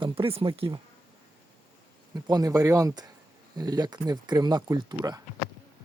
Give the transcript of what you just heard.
Там присмаків. Непоганий варіант, як невкривна культура.